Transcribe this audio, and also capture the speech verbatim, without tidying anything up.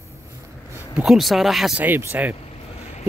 بكل صراحة صعيب صعيب.